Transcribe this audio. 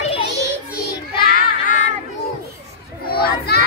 Критика арбуз. Коза.